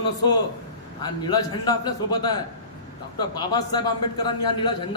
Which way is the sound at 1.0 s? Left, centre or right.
Centre.